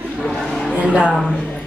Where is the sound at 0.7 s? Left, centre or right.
Right.